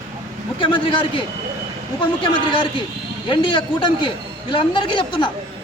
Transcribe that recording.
ముఖ్యమంత్రి గారికి, ఉప ముఖ్యమంత్రి గారికి, ఎన్డీఏ కూటమికి, వీళ్ళందరికీ చెప్తున్నా.